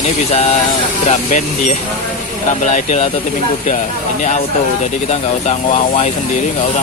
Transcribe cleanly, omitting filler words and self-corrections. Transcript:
Ini bisa drum band dia, rumble idle atau timing kuda. Ini auto, jadi kita nggak usah ngowah-ngowahi sendiri, nggak usah.